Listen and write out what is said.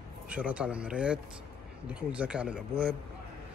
إشارات على المرايات، دخول ذكي على الأبواب.